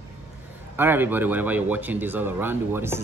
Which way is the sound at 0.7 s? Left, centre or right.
Centre.